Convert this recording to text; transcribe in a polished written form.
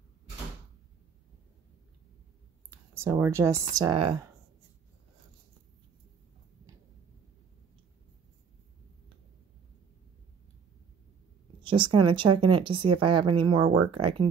So we're just kind of checking it to see if I have any more work I can